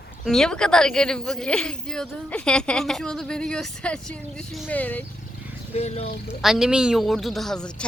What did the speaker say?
Niye bu kadar garip Seni bakıyor? Bekliyordum. Konuşmada beni göstereceğini düşünmeyerek böyle oldu. Annemin yoğurdu da hazır.